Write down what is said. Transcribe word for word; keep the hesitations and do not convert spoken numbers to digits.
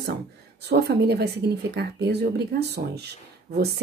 Sua família vai significar peso e obrigações. Você